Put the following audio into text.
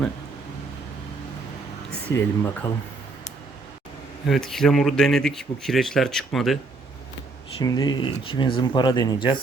Silelim bakalım. Evet, kilamuru denedik. Bu kireçler çıkmadı. Şimdi 2000 zımpara deneyeceğiz.